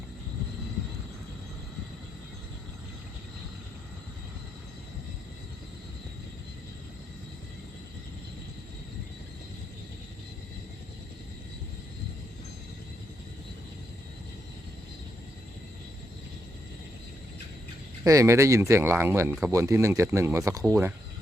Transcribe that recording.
เฮ้ยไม่ได้ยินเสียงรางเหมือนขบวนที่171เมื่อสักครู่นะ